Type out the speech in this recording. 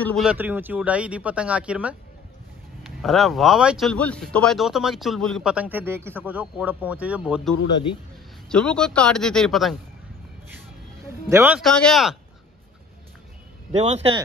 चुलबुल अतरी ऊंची उड़ाई दी पतंग आखिर में। अरे वाह भाई चुलबुल। तो भाई दोस्तों मैं चुलबुल की पतंग थे देख ही सको जो कोड़ा पहुंचे जो बहुत दूर उड़ा दी। चुलबुल कोई काट दी तेरी पतंग। देवांश कहाँ गया? देवांश कहाँ है?